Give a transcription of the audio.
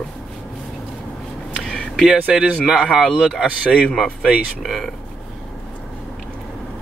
PSA, this is not how I look. I shaved my face, man.